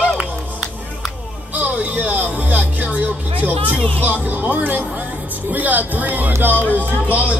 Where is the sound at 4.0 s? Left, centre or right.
Right.